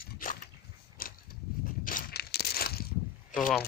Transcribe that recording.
To vám.